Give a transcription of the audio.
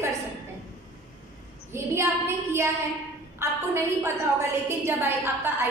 कर सकते हैं। ये भी आपने किया है, आपको नहीं पता होगा, लेकिन जब आपका।